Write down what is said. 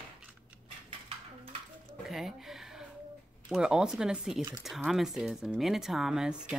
Okay. We're also going to see is a Thomas's, a mini Thomas.